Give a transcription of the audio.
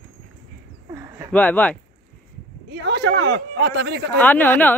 Vai, vai. Ih, olha lá, ó. Ó, tá vendo que tá correndo? Ah, não, não.